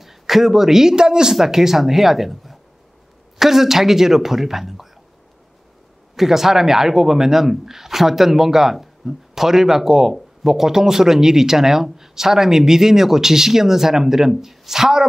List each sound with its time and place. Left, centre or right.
0.0 s speech: centre
0.9 s speech: right
1.3 s speech: centre
6.1 s speech: centre
14.3 s speech: centre